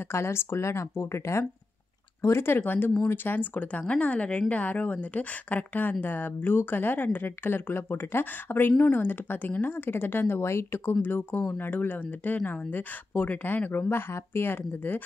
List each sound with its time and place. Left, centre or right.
0.1 s speech: left
2.2 s speech: left
2.6 s speech: left
3.3 s speech: left
10.4 s speech: left
11.0 s speech: left